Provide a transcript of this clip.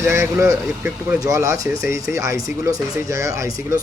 জায়গাগুলো একটু একটু করে জল আছে, সেই সেই আইসিগুলো, সেই সেই জায়গায় আইসিগুলো।